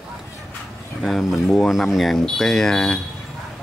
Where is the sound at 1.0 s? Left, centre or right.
Centre.